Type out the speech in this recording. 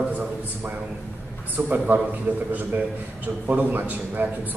Zawodnicy mają super warunki do tego, żeby porównać się, na jakim są.